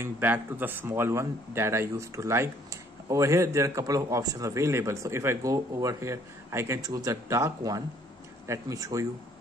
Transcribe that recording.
Back to the small one that I used to like. Over here there are a couple of options available. So if I go over here, I can choose the dark one. Let me show you.